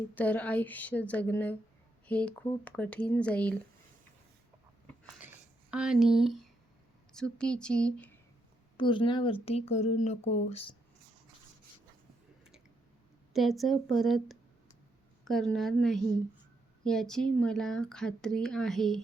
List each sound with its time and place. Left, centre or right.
0.1 s a woman's voice: centre
5.7 s speech: centre
8.8 s speech: centre
13.3 s speech: centre